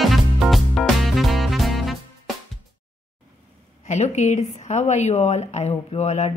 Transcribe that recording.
Hello kids, how are you all? I hope you all are